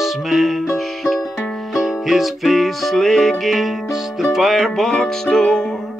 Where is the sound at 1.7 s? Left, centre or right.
Centre.